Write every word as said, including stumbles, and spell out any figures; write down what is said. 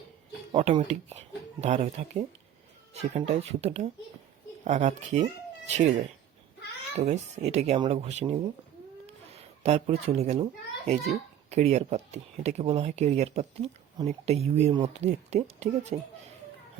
Automatic ধার হয়ে থাকে, সেখানটায় সুতোটা আঘাত খেয়ে ছিঁড়ে যায়। তো গাইস, এটাকে আমরা ঘষে নেব। তারপরে চলে গেল এই যে কেরিয়ার পাত্তি, এটাকে বলা হয় কেরিয়ার পাত্তি, অনেকটা ইউ এর মতো দেখতে, ঠিক আছে।